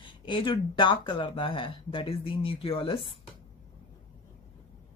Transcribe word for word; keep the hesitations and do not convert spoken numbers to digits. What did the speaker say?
ایہہ جو dark colour دا ہے، that is the nucleolus.